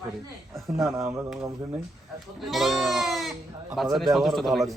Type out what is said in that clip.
না না, আমরা কোনো কমিশন নেই। আমাদের ব্যবহার ভালো আছে।